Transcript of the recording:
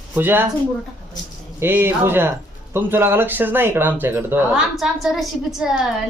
पूजा. चुरमुरं टाका पाहिजे. ए पूजा, तुमचं लागा लक्षच नाही इकडं आमच्याकडे दोघांचं. अहो, आमचं आमचं रेसिपीच.